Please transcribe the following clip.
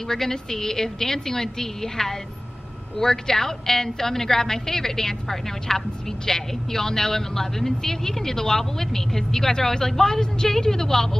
We're gonna see if Dancing with Dee has worked out, and so I'm gonna grab my favorite dance partner, which happens to be Jay. You all know him and love him, and see if he can do the wobble with me, because you guys are always like, why doesn't Jay do the wobble?